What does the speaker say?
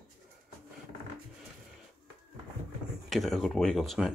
Give it a good wiggle to make